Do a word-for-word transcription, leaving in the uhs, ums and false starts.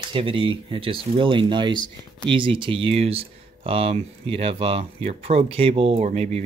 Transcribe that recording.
Activity. It's just really nice, easy to use. Um, you'd have uh, your probe cable, or maybe